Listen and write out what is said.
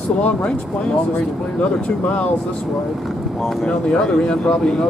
The long range plan system, another 2 miles this way. And on the other end, probably another.